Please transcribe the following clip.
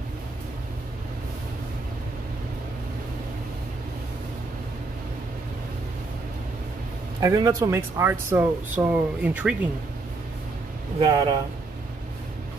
I think that's what makes art so intriguing. That